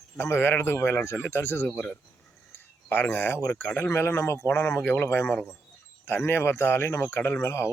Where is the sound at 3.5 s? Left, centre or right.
Left.